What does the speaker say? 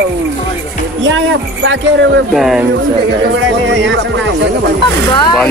यहाँ बाँकी। दामी छ guys।